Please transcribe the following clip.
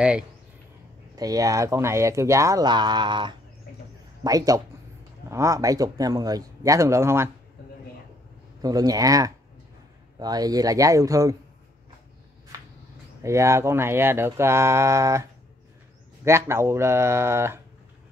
Thì con này kêu giá là 70. Đó, 70 nha mọi người. Giá thương lượng không anh? Thương lượng nhẹ ha. Rồi vì là giá yêu thương. Thì con này được gác đầu.